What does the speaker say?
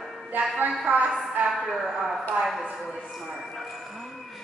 That front cross after 5 is really smart.